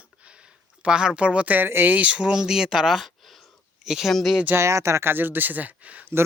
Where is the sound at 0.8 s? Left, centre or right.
Centre.